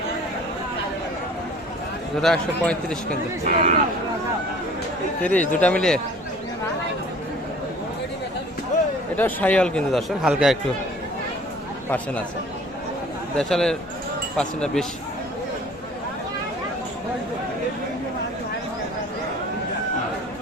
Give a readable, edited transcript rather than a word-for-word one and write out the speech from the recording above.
জোড়া 135 কিন্তু, 30 দুটা মিলিয়ে। এটা সাইয়াল কিন্তু দর্শক, হালকা একটু পার্সেন্ট আছে, দেশালের পার্সেন্টটা বেশি।